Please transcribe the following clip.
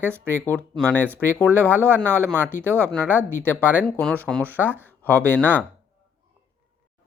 Spray করলে ভালো, আর না হলে মাটিতেও আপনারা দিতে পারেন, কোনো সমস্যা হবে না।